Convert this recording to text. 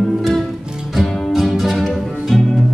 (no speech)